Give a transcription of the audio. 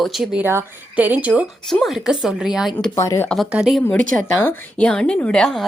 போச்சு வீரா, தெரிஞ்சும் சும்மா இருக்க சொல்றியா? இங்க பாரு, அவ கதையை முடிச்சாதான் என் அண்ணனோட.